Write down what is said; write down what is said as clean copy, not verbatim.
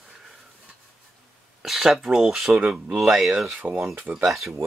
Several sort of layers, for want of a better